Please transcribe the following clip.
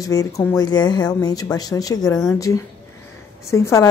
Verem como ele é realmente bastante grande. Sem falar